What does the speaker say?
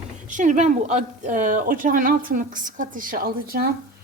Şimdi ben bu ocağın altını kısık ateşe alacağım.